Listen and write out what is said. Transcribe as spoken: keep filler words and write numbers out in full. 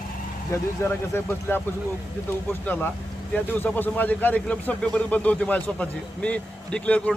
ज्या दिवशी जरांगे साहेब बसले आपण तिथं उपोषणाला, त्या दिवसापासून माझे कार्यक्रम संपेपर्यंत बंद होते माझे स्वतःचे. मी डिक्लेअर करून.